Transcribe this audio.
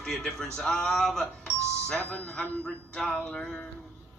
A difference of $700.